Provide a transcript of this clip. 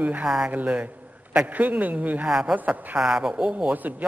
อฮากันเลย แต่ครึ่งหนึ่งฮือฮาเพราะศรัทธาบอกโอ้โหสุดยอด